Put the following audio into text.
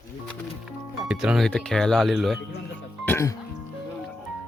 मित्रांनो, इथे खेळायला आलेलो आहे.